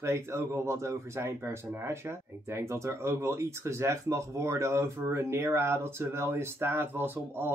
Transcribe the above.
Spreekt ook wel wat over zijn personage. Ik denk dat er ook wel iets gezegd mag worden over Rhaenyra, dat ze wel in staat was om al